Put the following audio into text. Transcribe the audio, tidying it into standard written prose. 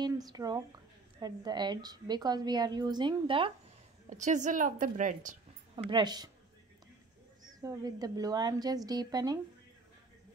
Stroke at the edge because we are using the chisel of the brush. So with the blue I am just deepening.